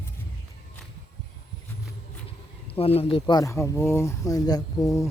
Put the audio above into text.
নদী পার হব। ওই দেখো।